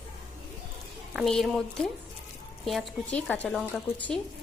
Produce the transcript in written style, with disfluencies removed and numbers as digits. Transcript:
আমি এর মধ্যে পেঁয়াজ কুচি, কাঁচা লঙ্কা কুচি,